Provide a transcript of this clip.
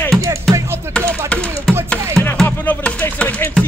Yeah, straight off the dome, I do it in one take. And I'm hopping over the station like MT.